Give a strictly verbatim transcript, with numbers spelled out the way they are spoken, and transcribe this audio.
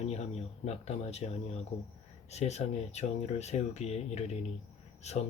아니하며 낙담하지 아니하고 세상에 정의를 세우기에 이르리니.